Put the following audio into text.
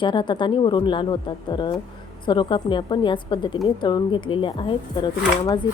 राहतात आणि वरून लाल होतात. तर सर्व कापण्या आपण याच पद्धतीने तळून घेतलेल्या आहेत. तर तुम्ही आवाजही.